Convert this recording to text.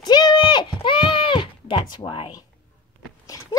Do it! Ah! That's why.